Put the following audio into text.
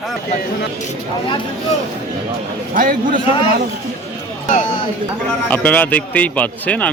আপনারা দেখতেই পাচ্ছেন।